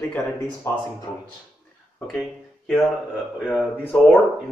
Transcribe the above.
Current is passing through it. Okay, here these all in